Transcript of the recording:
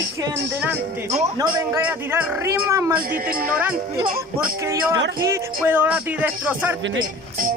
Dije en delante, no vengáis a tirar rimas, maldito ignorante, porque yo aquí puedo a ti destrozarte.